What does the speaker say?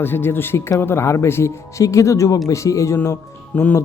যেহেতু শিক্ষাগত হার বেশি, শিক্ষিত যুবক বেশি, এই জন্য ন্যূনতম।